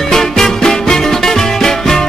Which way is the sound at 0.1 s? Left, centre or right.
Centre.